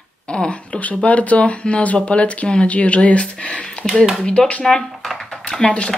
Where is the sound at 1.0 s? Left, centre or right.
Left.